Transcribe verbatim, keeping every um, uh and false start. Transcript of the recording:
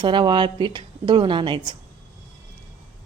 रवाळ पीठ दळून आणायचं.